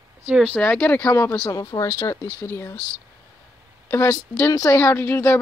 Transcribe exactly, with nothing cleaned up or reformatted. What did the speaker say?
Seriously, I gotta come up with something before I start these videos. If I didn't say how to do there.